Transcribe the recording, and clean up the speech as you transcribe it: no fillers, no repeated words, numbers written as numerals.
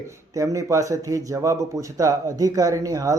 તેમની પાસેથી જવાબ પૂછતા અધિકારીની હાલ.